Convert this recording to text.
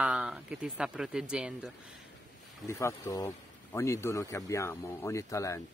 Che ti sta proteggendo. Di fatto ogni dono che abbiamo, ogni talento,